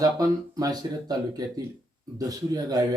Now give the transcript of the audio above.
आपण माळशिरस तालुक्यातील दसूर या गावी.